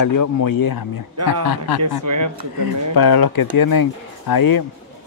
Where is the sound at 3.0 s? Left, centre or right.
Left.